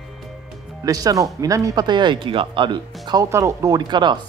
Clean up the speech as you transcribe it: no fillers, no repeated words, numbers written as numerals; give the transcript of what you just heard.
列車の南パタヤ駅があるカオタロ通りから。